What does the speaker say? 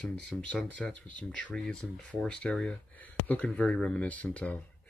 And some sunsets with some trees and forest area, looking very reminiscent of